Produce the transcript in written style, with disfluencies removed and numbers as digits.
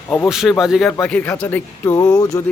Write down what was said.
অবশ্যই বাজিগার পাখির খাঁচাটা একটু যদি